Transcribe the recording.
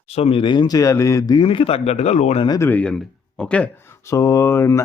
So మీరు ఏం చేయాలి, దీనికి తగ్గట్టుగా లోన్ అనేది వేయండి. Okay, so.